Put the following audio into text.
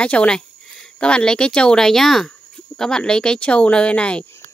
Cái trầu này, các bạn lấy cái trầu này nhá. Các bạn lấy cái trầu này này.